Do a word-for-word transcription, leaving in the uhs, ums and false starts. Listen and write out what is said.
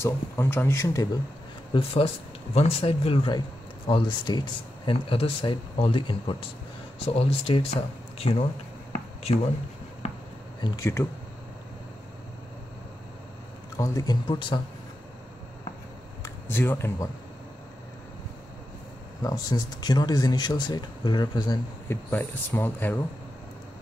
So on transition table, we'll first one side will write all the states and other side all the inputs. So all the states are Q zero, Q one and Q two. All the inputs are zero and one. Now since Q zero is initial state, we'll represent it by a small arrow.